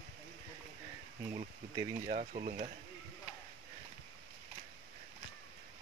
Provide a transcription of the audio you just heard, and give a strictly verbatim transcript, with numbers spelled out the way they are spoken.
உங்களுக்கு தெரிஞ்சால் சொல்லுங்கள்.